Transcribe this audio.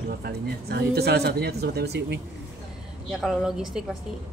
Dua kalinya. Nah, itu salah satunya itu seperti apa sih, Umi? Ya kalau logistik pasti.